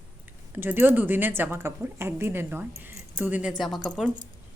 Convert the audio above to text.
যদিও দুদিনের জামা কাপড়, একদিনের নয়, দুদিনের জামা কাপড়।